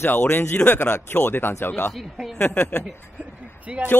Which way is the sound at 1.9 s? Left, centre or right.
Centre.